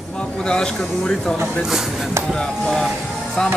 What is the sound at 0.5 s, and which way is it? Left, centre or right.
Speech, centre.